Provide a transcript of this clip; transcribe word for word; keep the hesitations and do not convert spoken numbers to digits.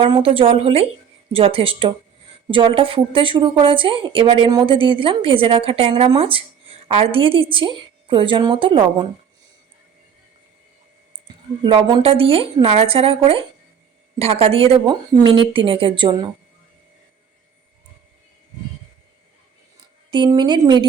মতো জল হলেই যথেষ্ট। জলটা ফুটতে শুরু করেছে। এবার এর মধ্যে দিয়ে দিলাম ভেজে রাখা ট্যাংরা মাছ, আর দিয়ে দিচ্ছি প্রয়োজন মতো লবণ। লবণটা দিয়ে নাড়াচাড়া করে ঢাকা দিয়ে দেবো মিনিট তিনেকের জন্য। তিন মিনিট মিডিয়াম।